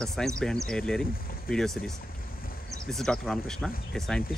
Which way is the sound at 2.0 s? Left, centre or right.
Left.